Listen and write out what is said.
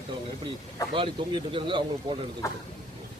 எப்படி பாடி தொங்கிட்டு இருக்கிறாங்க, அவங்களுக்கு போட்டோ எடுத்துக்கிட்டு.